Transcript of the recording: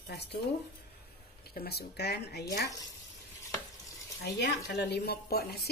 Lepas tu kita masukkan ayak. Ayak kalau 5 pot nasi.